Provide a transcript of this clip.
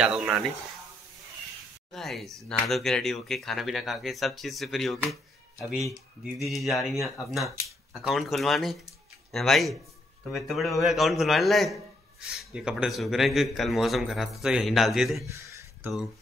जाता हूँ नहाने। गाइस नहा धो के रेडी होके खाना पीना खा के सब चीज़ से फ्री होके अभी दीदी जी जा रही हैं अपना अकाउंट खुलवाने। हैं भाई तुम इतने बड़े हो गए अकाउंट खुलवाने लायक। ये कपड़े सूख रहे हैं क्योंकि कल मौसम खराब था तो यहीं डाल दिए थे। तो।